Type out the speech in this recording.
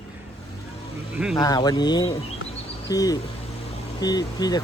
วันนี้ พี่จะ